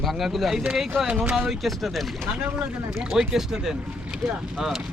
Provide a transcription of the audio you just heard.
এই জায়গায় করেন, ওনার ওই কেসটা দেন, ওই কেসটা দেন। হ্যাঁ।